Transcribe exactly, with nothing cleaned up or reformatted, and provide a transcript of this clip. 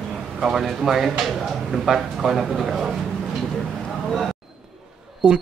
Kawannya itu main di tempat kawan aku juga.